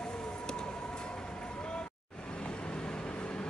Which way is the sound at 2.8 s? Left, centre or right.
Left.